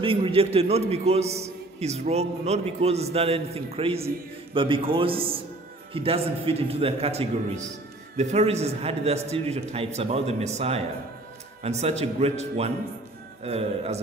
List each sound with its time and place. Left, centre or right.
0.0 s a man's voice: right